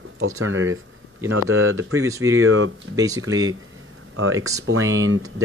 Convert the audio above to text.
Alternative. You know, the previous video basically explained